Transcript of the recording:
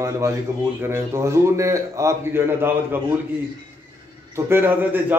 नवाजी कबूल करें। तो हजूर ने आपकी जो है ना दावत कबूल की। तो फिर हज़रत।